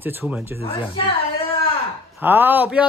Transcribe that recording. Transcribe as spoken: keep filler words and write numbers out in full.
这出门就是这样子。下来了。好，不要。